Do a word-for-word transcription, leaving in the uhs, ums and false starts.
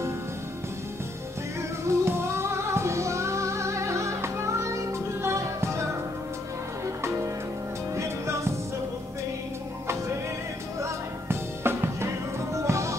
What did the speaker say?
You are why I find pleasure in the simple things in life. You are.